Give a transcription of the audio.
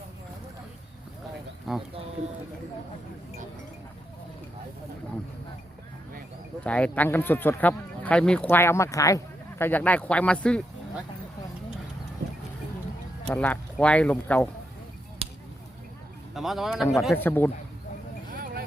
เอา จ่ายตังค์กันสดๆครับ ใครมีควายเอามาขาย ใครอยากได้ควายมาซื้อ ตลาดควายลมเก่า จังหวัดเพชรบูรณ์